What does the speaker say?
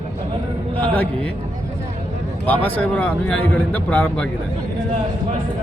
ಹಾಗಾಗಿ ಬಾಬಾ ಸಾಹೇಬರ ಅನುಯಾಯಿಗಳಿಂದ ಪ್ರಾರಂಭ ಆಗಿದೆ.